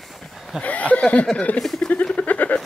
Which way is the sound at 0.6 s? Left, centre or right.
Left.